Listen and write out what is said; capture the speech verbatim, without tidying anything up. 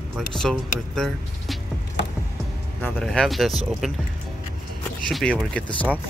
Like so, right there. Now that I have this open, should be able to get this off.